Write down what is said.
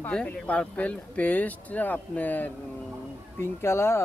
Purple paste, আপনার pink colour.